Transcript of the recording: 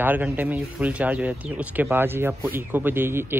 4 घंटे में ये फुल चार्ज हो जाती है। उसके बाद ये आपको इको पे देगी।